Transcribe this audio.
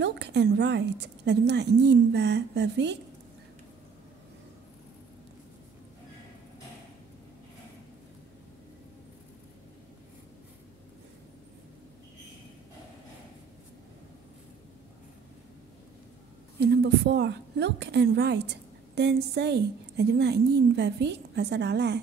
Look and write là chúng ta hãy nhìn và viết. And number 4, look and write, then say là chúng ta hãy nhìn và viết và sau đó là.